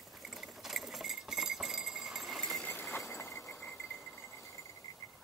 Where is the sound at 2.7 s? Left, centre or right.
Left.